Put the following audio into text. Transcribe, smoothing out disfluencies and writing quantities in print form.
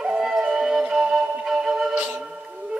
(no speech)